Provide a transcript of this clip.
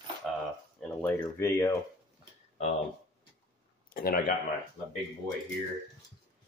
in a later video. And then I got my big boy here.